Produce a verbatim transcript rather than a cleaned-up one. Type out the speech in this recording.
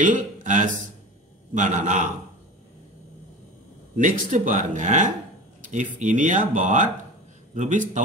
Us banana. Next பாருங்க, if Iniya bought rupees.